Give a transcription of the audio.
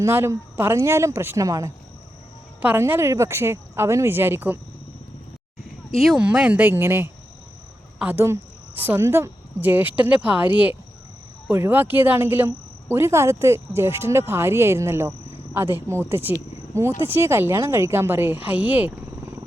എന്നാലും പറഞ്ഞാലും പ്രശ്നമാണ്. പറഞ്ഞാലൊരു പക്ഷേ അവൻ വിചാരിക്കും, ഈ ഉമ്മ എന്താ ഇങ്ങനെ, അതും സ്വന്തം ജ്യേഷ്ഠന്റെ ഭാര്യയെ ഒഴിവാക്കിയതാണെങ്കിലും ഒരു കാലത്ത് ജ്യേഷ്ഠന്റെ ഭാര്യയായിരുന്നല്ലോ. അതെ, മൂത്തച്ചിയെ കല്യാണം കഴിക്കാൻ പറയേ, ഹയ്യേ.